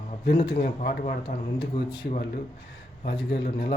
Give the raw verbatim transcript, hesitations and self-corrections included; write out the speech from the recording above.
అభ్యున్నతికి మేము పాటుపడతాను ముందుకు వచ్చి వాళ్ళు రాజకీయాల్లో నిల.